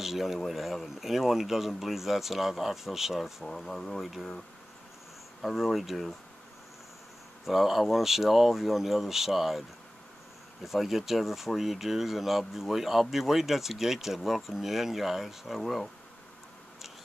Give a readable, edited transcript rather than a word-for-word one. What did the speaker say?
Is the only way to heaven. Anyone who doesn't believe that, then I feel sorry for them. I really do. I really do. But I want to see all of you on the other side. If I get there before you do, then I'll be waiting at the gate to welcome you in, guys. I will.